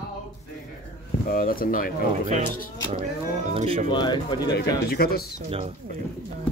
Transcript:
That's a 9. I will go first. Alright, let me shuffle. Why? Did you cut this? No. 8, 9.